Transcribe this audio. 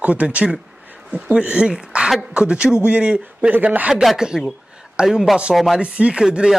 50 jir, wixii xag 50 jir ugu yariyey, wixii kalena xaggaa ka xigo ayuunbaa Soomaali sii kala dilaya.